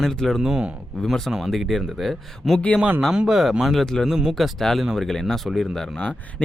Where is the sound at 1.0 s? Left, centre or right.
Centre.